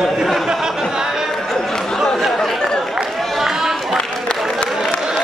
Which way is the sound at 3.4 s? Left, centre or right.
Centre.